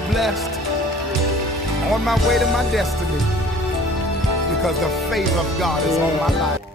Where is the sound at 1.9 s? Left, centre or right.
Centre.